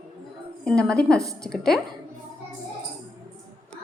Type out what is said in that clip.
இந்த மாதிரி மசிச்சுக்கிட்டு.